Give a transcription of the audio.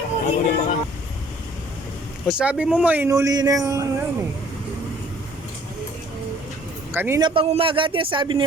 O sabi mo, hinuli ng ano. Kanina pang umaga, te, sabi ni.